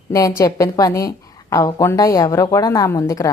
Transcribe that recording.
నేను చెప్పిన పని అవ్వకుండా ఎవరు కూడా నా ముందుకు.